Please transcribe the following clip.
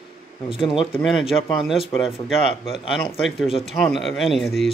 I was going to look the mintage up on this, but I forgot. But I don't think there's a ton of any of these.